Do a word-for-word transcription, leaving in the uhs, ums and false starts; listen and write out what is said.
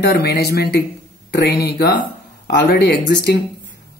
Are management ట్రైనీగా already existing.